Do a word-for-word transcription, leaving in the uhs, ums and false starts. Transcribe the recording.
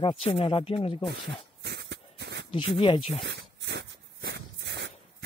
Magazzino era pieno di cose, di ciliegie.